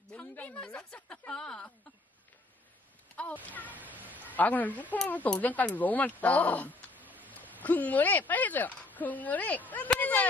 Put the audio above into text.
장비만 사잖아. 아, 근데 쭈꾸미부터 오뎅까지 너무 맛있다. 국물이 빨리 해줘요. 국물이 끝내줘요.